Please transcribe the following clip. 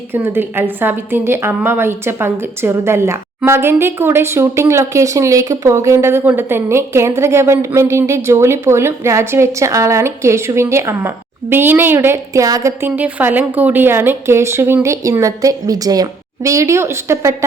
ക്കുന്നതിൽ അൽസാബിത്തിന്റെ അമ്മ വഹിച്ച പങ്ക് ചെറുതല്ല. മകന്റെ കൂടെ ഷൂട്ടിംഗ് ലൊക്കേഷനിലേക്ക് പോകേണ്ടത് കൊണ്ട് തന്നെ കേന്ദ്ര ഗവൺമെന്റിന്റെ ജോലി പോലും രാജിവെച്ച ആളാണ് കേശുവിന്റെ അമ്മ. ബീനയുടെ ത്യാഗത്തിന്റെ ഫലം കൂടിയാണ് കേശുവിന്റെ ഇന്നത്തെ വിജയം. വീഡിയോ ഇഷ്ടപ്പെട്ട.